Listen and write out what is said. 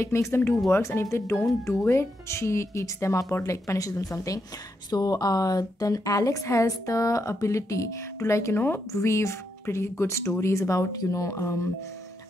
Like makes them do works, and if they don't do it, she eats them up or like punishes them something. So then Alex has the ability to like, you know, weave pretty good stories about, you know,